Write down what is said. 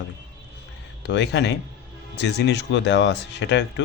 তো এখানে যে জিনিসগুলো দেওয়া আছে সেটা একটু।